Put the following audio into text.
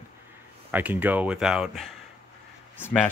I can go without smashing.